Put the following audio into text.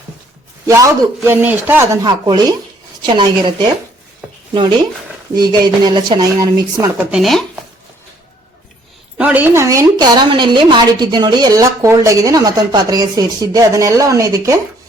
ಯಾವುದು ಎಣ್ಣೆ ಇಷ್ಟ ಅದನ್ನು ಹಾಕೊಳ್ಳಿ, ಚೆನ್ನಾಗಿರುತ್ತೆ. ನೋಡಿ, ಈಗ ಇದನ್ನೆಲ್ಲ ಚೆನ್ನಾಗಿ ನಾನು ಮಿಕ್ಸ್ ಮಾಡ್ಕೊತೇನೆ. ನೋಡಿ, ನಾವೇನು ಕ್ಯಾರಮನಲ್ಲಿ ಮಾಡಿಟ್ಟಿದ್ದೆ ನೋಡಿ, ಎಲ್ಲ ಕೋಲ್ಡ್ ಆಗಿದೆ. ನಾನು ಮತ್ತೊಂದು ಪಾತ್ರೆಗೆ ಸೇರಿಸಿದ್ದೆ. ಅದನ್ನೆಲ್ಲವನ್ನು ಇದಕ್ಕೆ.